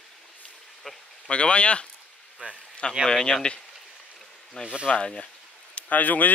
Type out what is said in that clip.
Mời các bác nhá. Mời anh em đi. Này vất vả nhỉ. Hay dùng cái gì?